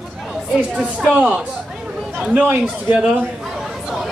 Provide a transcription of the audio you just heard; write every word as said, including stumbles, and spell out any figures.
Is to start nines together.